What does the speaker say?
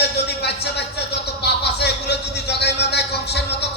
যদি বাচ্চা বাচ্চা যত পাপ আছে এগুলো যদি জগাই মাধাই কংসের মতো।